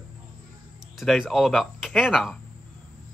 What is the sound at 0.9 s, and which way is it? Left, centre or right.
A woman's voice, centre.